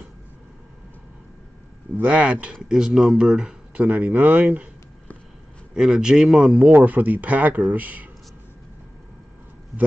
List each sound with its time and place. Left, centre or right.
2.0 s speech: right
2.7 s speech: centre
3.7 s speech: right
5.8 s speech: centre
6.6 s speech: right